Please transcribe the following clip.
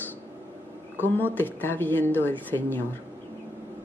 ¿Cómo te está viendo el Señor?